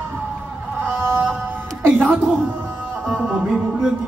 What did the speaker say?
ไอ้ลาทอง ผมไม่รู้เรื่องจ